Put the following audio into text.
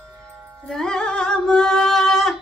Rama.